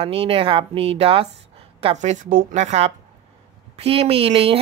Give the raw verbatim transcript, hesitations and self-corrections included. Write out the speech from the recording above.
นี่นะครับ Nidos กับ Facebook นะครับ พี่มีลิงก์